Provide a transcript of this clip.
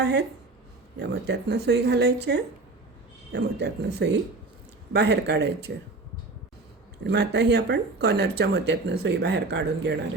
आहेत. या मोत्यातनं सुई घालायची, या मोत्यातनं सुई बाहेर काढायची. मग आता ही आपण कॉर्नरच्या मोत्यातनं सुई बाहेर काढून घेणार.